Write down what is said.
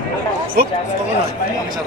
Hop, kok ngono?